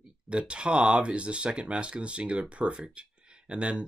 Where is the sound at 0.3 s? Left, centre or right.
Right.